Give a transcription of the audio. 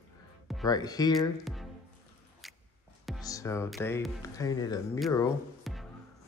Right here. So they painted a mural.